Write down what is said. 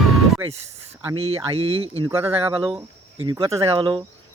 গাইছ, আমি আহি এনেকুৱা এটা জেগা পালোঁ, এনেকুৱা এটা জেগা পালোঁ।